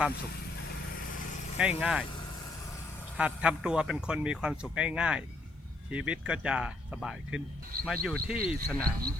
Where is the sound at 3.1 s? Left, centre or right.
Centre.